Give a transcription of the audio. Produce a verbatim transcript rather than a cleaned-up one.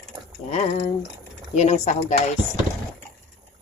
Yan. Yun ang sahog, guys.